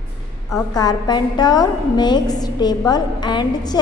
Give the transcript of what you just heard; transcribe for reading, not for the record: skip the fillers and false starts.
A carpenter makes table and chair.